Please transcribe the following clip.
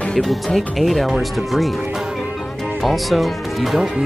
It will take 8 hours to breed. Also, you don't need